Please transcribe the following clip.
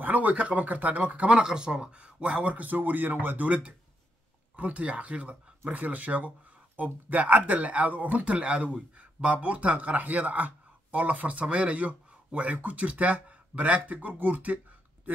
Waxna way ka qaban kartaa nimanka, kamana qarsooma. Waxa warka soo wariyana waa dowladda. Runta iyo xaqiiqda markii la sheego oo daacadda la aado oo runta la aado wey. Baabuurtan qaraxyada ah oo la farsamaynayo waxay ku jirtaa baraagta Gurguurte.